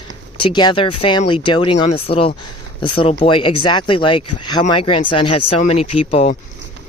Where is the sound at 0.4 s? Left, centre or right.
Centre.